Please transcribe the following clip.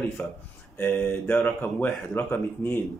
ده رقم واحد. رقم اتنين.